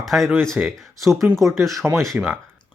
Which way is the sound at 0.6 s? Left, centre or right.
Right.